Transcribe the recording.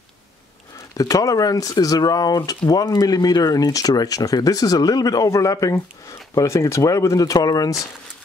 The tolerance is around 1 millimeter in each direction. Okay, this is a little bit overlapping, but I think it's well within the tolerance.